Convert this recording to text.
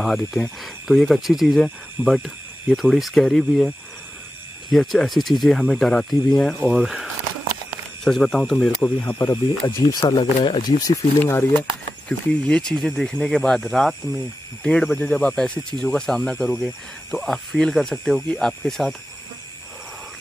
देते हैं। तो ये एक अच्छी चीज़ है, बट ये थोड़ी स्कैरी भी है। ये ऐसी चीज़ें हमें डराती भी हैं। और सच बताऊं तो मेरे को भी यहाँ पर अभी अजीब सा लग रहा है, अजीब सी फीलिंग आ रही है, क्योंकि ये चीज़ें देखने के बाद रात में 1:30 बजे जब आप ऐसी चीज़ों का सामना करोगे तो आप फील कर सकते हो कि आपके साथ।